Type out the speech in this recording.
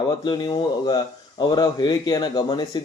ಯಾವತ್ತೂ ನೀವು ಅವರ ಹೇಳಿಕೆಯನ್ನ ಗಮನಿಸಿ.